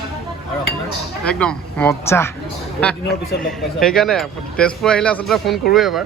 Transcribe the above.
আৰু আপোনাৰ? একদম মজা। বহুত দিনৰ পিছত লগ পাইছোঁ। সেইকাৰণে তেজপুৰ আহিলে আচলতে ফোন কৰোঁৱে এবাৰ।